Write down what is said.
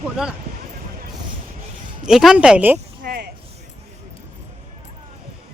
হলো না। এখানটায় লেক। হ্যাঁ।